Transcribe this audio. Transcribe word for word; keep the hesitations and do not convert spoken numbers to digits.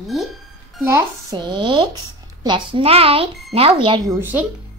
Plus six plus nine. Now we are using